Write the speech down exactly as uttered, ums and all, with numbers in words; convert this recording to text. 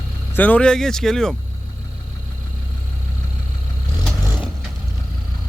Sen oraya geç, geliyorum.